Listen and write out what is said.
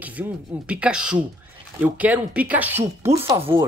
Que vir um Pikachu. Eu quero um Pikachu, por favor.